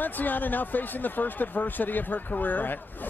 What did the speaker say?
Valenciana now facing the first adversity of her career. Right.